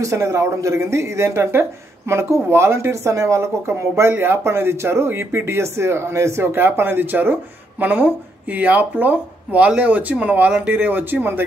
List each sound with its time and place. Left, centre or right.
0.0 s speech: right